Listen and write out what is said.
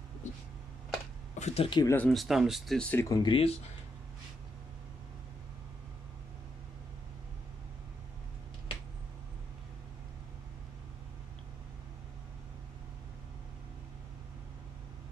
في التركيب لازم نستعمل silicone grease.